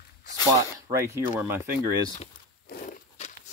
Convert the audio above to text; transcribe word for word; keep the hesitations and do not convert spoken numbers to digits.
Spot right here where my finger is.